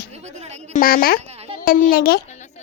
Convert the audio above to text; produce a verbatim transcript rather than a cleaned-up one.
ಮಾಮ ನನಗೆ.